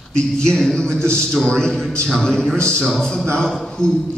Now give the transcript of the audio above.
Begin with the story you're telling yourself about who